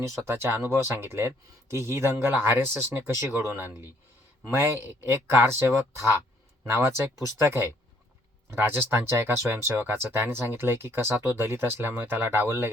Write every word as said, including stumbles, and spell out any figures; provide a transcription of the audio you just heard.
स्वतःचे अनुभव सांगितले आहेत की ही दंगल आर एस एसने कशी घडवून आणली. मैं एक कारसेवक था नावाचं एक पुस्तक आहे राजस्थानच्या एका स्वयंसेवकाचं. त्याने सांगितलं आहे की कसा तो दलित असल्यामुळे त्याला डावललं.